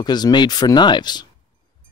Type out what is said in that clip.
Is made for knives.